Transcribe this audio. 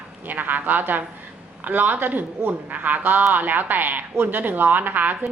เนี่ยนะคะ ก็จะ ร้อนจนถึงอุ่นนะคะ ก็แล้วแต่อุ่นจนถึงร้อนนะคะขึ้น